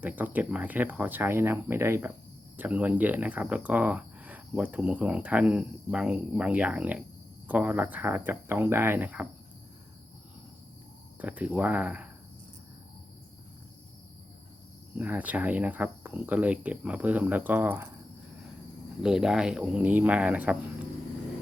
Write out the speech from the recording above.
แต่ก็เก็บมาแค่พอใช้นะไม่ได้แบบจำนวนเยอะนะครับ แล้วก็ วัตถุมงคลของท่านบางอย่างเนี่ยก็ราคาจับต้องได้นะครับ ก็ถือว่า น่าใช้นะครับ ผมก็เลยเก็บมาเพิ่มแล้วก็ เลยได้องค์นี้มานะครับ